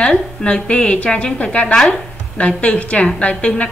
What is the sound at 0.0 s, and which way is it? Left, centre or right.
A woman's voice, left.